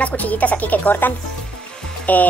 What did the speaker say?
Unas cuchillitas aquí que cortan.